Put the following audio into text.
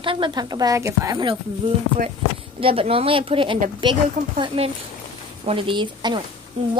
Sometimes my pencil bag if I have enough room for it. But normally I put it in the bigger compartment. One of these. Anyway.